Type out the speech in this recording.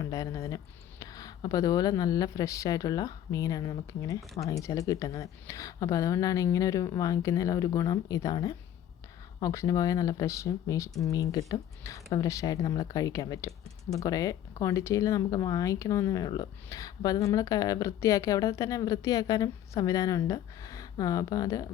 ഉണ്ടായിരുന്നു അതിന്. അപ്പോൾ അതുപോലെ നല്ല ഫ്രഷായിട്ടുള്ള മീനാണ് നമുക്കിങ്ങനെ വാങ്ങിച്ചാൽ കിട്ടുന്നത്. അപ്പോൾ അതുകൊണ്ടാണ് ഇങ്ങനെ ഒരു വാങ്ങിക്കുന്നതിലൊരു ഗുണം ഇതാണ്. ഓക്ഷന് പോയാൽ നല്ല ഫ്രഷ് മീൻ കിട്ടും. അപ്പം ഫ്രഷായിട്ട് നമ്മൾ കഴിക്കാൻ പറ്റും. അപ്പം കുറേ ക്വാണ്ടിറ്റിയിൽ നമുക്ക് വാങ്ങിക്കണമെന്നേ ഉള്ളൂ. അപ്പോൾ അത് നമ്മൾ വൃത്തിയാക്കി അവിടെ തന്നെ വൃത്തിയാക്കാനും സംവിധാനമുണ്ട്. അപ്പോൾ അത്.